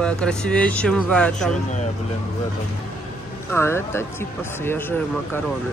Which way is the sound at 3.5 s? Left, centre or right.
Centre.